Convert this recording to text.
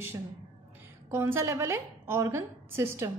कौन सा लेवल है? Organ system.